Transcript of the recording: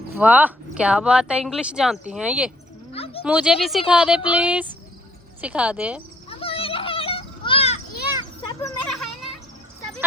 वाह, क्या बात है, इंग्लिश जानती हैं ये। मुझे भी सिखा दे प्लीज, सिखा दे। सब मेरा है ना।